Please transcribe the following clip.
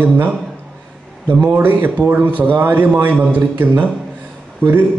എന്ന നമ്മോട് എപ്പോഴും സ്വകാര്യമായി മന്ത്രിക്കുന്ന ഒരു.